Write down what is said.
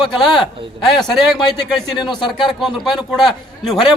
ಸರಿಯಾಗಿ ಮಾಹಿತಿ ಕಳಿಸಿ ನೀನು ಸರ್ಕಾರಕ್ಕೆ 1 ರೂಪಾಯಿನೂ ಕೂಡ ನೀವು ಹೊರೆ.